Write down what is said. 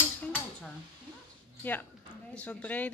Groter. Ja, is wat breder.